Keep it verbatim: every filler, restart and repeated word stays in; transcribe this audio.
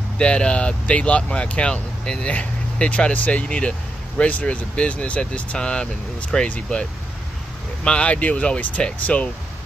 That uh, they locked my account and they try to say you need to register as a business at this time, and it was crazy. But my idea was always tech. So.